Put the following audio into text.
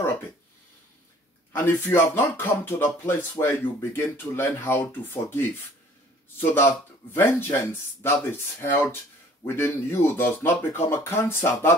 Therapy. And if you have not come to the place where you begin to learn how to forgive, so that vengeance that is held within you does not become a cancer that